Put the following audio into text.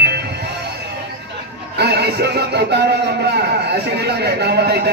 Ang isunod o tarong amra. Sige lang kay nawatay.